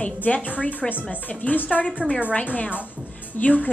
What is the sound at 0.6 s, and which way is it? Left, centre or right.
A woman's voice, left.